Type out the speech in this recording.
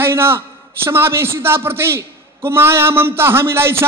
छैन। समावेशिताप्रतिको माया ममता हामीलाई छ।